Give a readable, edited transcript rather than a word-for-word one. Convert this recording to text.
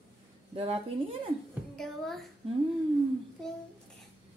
दवा पीनी है ना? दवा।